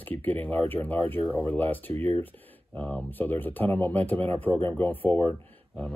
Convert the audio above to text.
Keep getting larger and larger over the last 2 years. So there's a ton of momentum in our program going forward.